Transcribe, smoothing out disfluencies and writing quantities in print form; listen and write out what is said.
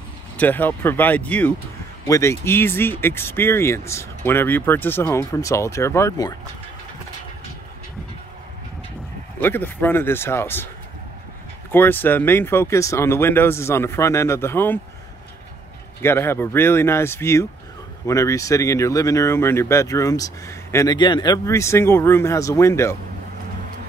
To help provide you with an easy experience whenever you purchase a home from Solitaire of Ardmore. Look at the front of this house. Of course, the main focus on the windows is on the front end of the home. You got to have a really nice view whenever you're sitting in your living room or in your bedrooms. And again, every single room has a window.